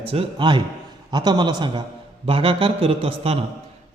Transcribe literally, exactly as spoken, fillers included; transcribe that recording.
आहे. आता मला सांगा, भागाकार करत असताना.